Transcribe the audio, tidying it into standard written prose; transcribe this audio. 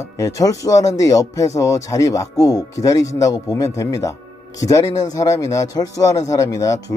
예, 철수하는데 옆에서 자리 맡고 기다리신다고 보면 됩니다. 기다리는 사람이나 철수하는 사람이나 둘